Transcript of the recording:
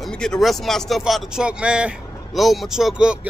Let me get the rest of my stuff out the truck, man. Load my truck up, get